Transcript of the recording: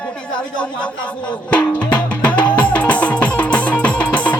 ખોટી આવી જાઉં માતા છું.